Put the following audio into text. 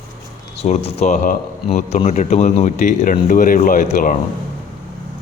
സൂറത്ത് ത്വാഹ 98 മുതൽ 102 വരെയുള്ള ആയത്തുകളാണ്.